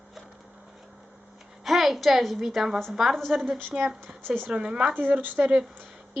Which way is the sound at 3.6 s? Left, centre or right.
Right.